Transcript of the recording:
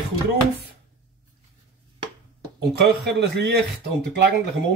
Drauf und köcherle es leicht unter gelegentlichem.